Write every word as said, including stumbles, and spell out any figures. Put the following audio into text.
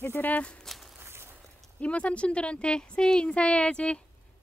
얘들아, 이모 삼촌들한테 새해 인사해야지.